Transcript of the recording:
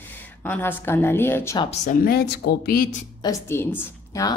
Անհասկանալի է, չափսը մեծ, կոպիտ, ըստ ինձ, հա։